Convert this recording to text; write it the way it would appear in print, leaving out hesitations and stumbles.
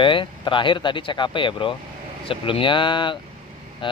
Terakhir tadi cek AP ya bro. Sebelumnya.